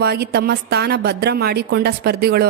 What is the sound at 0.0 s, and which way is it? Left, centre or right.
Speech, right.